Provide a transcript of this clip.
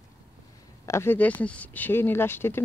Affedersiniz, şeyin ilaç dedim.